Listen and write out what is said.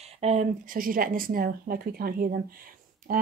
So she's letting us know, like we can't hear them.